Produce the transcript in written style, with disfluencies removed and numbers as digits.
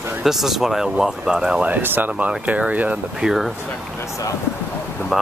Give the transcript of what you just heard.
This is what I love about LA. Santa Monica area and the pier, the